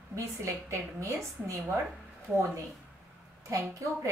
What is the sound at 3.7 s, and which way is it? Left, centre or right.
Speech, right.